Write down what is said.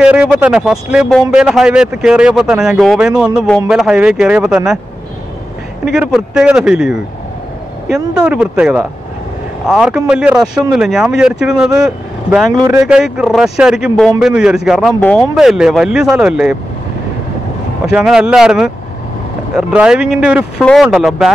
കയറിയപ്പോൾ തന്നെ, ഫസ്റ്റിലെ ബോംബെയിലെ ഹൈവേ കയറിയപ്പോൾ തന്നെ, ഞാൻ ഗോവയിൽ നിന്ന് വന്ന് ബോംബെയിലെ ഹൈവേ കയറിയപ്പോൾ തന്നെ എനിക്കൊരു പ്രത്യേകത ഫീൽ ചെയ്തു. എന്താ ഒരു പ്രത്യേകത, ആർക്കും വലിയ റഷൊന്നുമില്ല. ഞാൻ വിചാരിച്ചിരുന്നത് ബാംഗ്ലൂരിലേക്കായി റഷായിരിക്കും ബോംബെ എന്ന് വിചാരിച്ചു. കാരണം ബോംബെ അല്ലേ, വലിയ സ്ഥലമല്ലേ. പക്ഷെ അങ്ങനെ അല്ലായിരുന്നു. ഡ്രൈവിങ്ങിന്റെ ഒരു ഫ്ലോ ഉണ്ടല്ലോ.